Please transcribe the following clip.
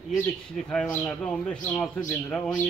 7 kişilik hayvanlarda 15-16 bin lira, 17.